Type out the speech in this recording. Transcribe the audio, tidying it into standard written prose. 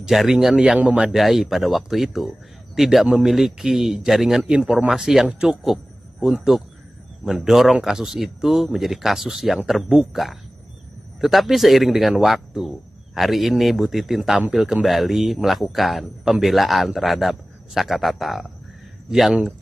Jaringan yang memadai pada waktu itu, tidak memiliki jaringan informasi yang cukup untuk mendorong kasus itu menjadi kasus yang terbuka. Tetapi seiring dengan waktu, hari ini Bu Titin tampil kembali melakukan pembelaan terhadap Saka Tatal yang